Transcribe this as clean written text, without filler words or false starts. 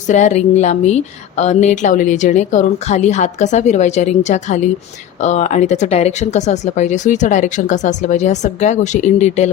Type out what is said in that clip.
दुसऱ्या रिंगला मी नेट लावलेली आहे, जेणेकरून खाली हात कसा फिरवायचा रिंगच्या खाली आणि त्याचं डायरेक्शन कसं असलं पाहिजे, सुईचं डायरेक्शन कसं असलं पाहिजे, ह्या सगळ्या गोष्टी इन डिटेल.